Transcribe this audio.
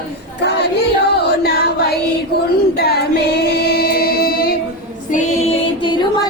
కలిలోన వైకుంఠమే Shri Tirumala.